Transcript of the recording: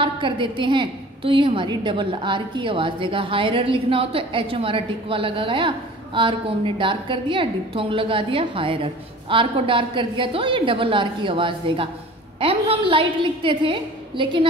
Dark कर देते हैं तो ये हमारी डबल आर की आवाज़ देगा। हायरर लिखना हो तो एच हमारा टिक वाला लगाया, आर को हमने डार्क कर दिया, डिप्थोंग लगा दिया, हायरर। Are को डार्क कर दिया तो ये डबल आर की आवाज़ देगा। एम हम लाइट लिखते थे, लेकिन।